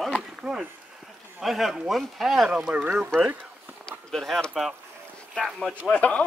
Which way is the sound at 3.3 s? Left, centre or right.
Right.